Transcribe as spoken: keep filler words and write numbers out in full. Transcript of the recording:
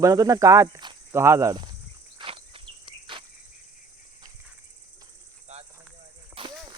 बनवतात ना कात, तो हा झाड.